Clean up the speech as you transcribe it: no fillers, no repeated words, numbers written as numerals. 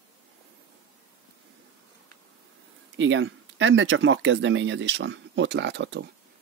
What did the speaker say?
Igen, ebben csak magkezdeményezés van, ott látható.